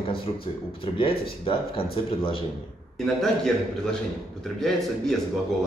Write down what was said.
Конструкции употребляется всегда в конце предложения. Иногда герund в предложениях употребляется без глагола.